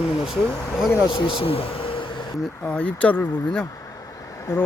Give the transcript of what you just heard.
있는 것을 확인할 수 있습니다. 잎자를 보면요.